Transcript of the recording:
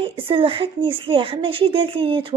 سلختني سليخ، ماشي دارت لي.